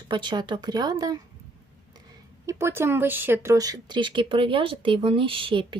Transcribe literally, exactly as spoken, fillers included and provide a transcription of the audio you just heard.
Початок ряда. І потім ви ще трош, трішки пров'яжете, і вони ще.